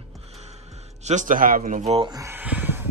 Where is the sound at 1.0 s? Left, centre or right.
Right; by 2.9 s centre.